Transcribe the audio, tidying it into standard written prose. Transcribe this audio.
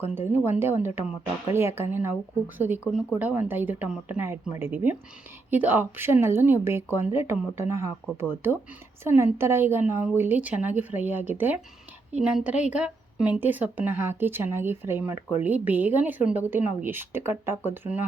ಹಾಕ್ಕೊತಿದ್ದೀನಿ. ಒಂದೇ ಒಂದು ಟೊಮೊಟೊ ಹಾಕ್ಕೊಳ್ಳಿ, ಯಾಕಂದರೆ ನಾವು ಕೂಗ್ಸೋದಕ್ಕೂ ಕೂಡ ಒಂದು 5 ಟೊಮೊಟೊನ ಆ್ಯಡ್ ಮಾಡಿದ್ದೀವಿ. ಇದು ಆಪ್ಷನಲ್ಲು, ನೀವು ಬೇಕು ಅಂದರೆ ಟೊಮೊಟೊನ ಹಾಕ್ಕೋಬೋದು. ಸೊ ನಂತರ ಈಗ ನಾವು ಇಲ್ಲಿ ಚೆನ್ನಾಗಿ ಫ್ರೈ ಆಗಿದೆ. ನಂತರ ಈಗ ಮೆಂತ್ಯ ಸೊಪ್ಪನ್ನ ಹಾಕಿ ಚೆನ್ನಾಗಿ ಫ್ರೈ ಮಾಡ್ಕೊಳ್ಳಿ. ಬೇಗನೆ ಸುಂಡೋಗುತ್ತೆ, ನಾವು ಎಷ್ಟು ಕಟ್ಟಾಕಿದ್ರೂ.